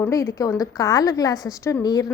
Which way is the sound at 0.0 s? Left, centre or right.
Centre.